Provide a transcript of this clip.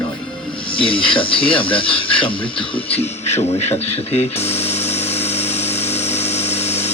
নয়, এরই সাথে আমরা সমৃদ্ধ হচ্ছি সময়ের সাথে সাথে।